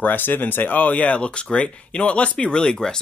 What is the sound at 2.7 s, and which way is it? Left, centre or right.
Speech, centre.